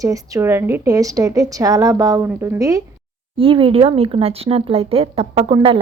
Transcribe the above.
చేసి చూడండి, టేస్ట్ అయితే చాలా బాగుంటుంది. ఈ వీడియో మీకు నచ్చినట్లయితే తప్పకుండా.